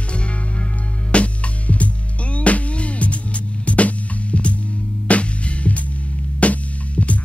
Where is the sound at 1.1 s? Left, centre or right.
Left.